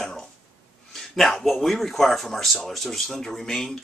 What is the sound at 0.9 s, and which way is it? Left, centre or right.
Speech, centre.